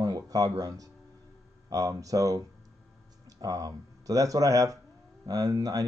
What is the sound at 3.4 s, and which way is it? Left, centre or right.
Speech, right.